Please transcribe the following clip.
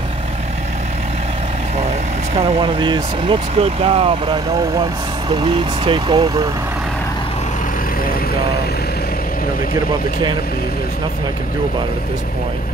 But it's kind of one of these, it looks good now, but I know once the weeds take over and they get above the canopy, there's nothing I can do about it at this point.